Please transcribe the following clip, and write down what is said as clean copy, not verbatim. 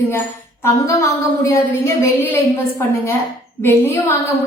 தங்கம் வாங்க முடியாதவங்க வெள்ளியில இன்வெஸ்ட் பண்ணுங்க. வெள்ளியும் வாங்க.